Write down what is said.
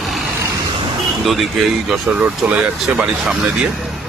দুদিকেই যশোর রোড চলে যাচ্ছে বাড়ির সামনে দিয়ে।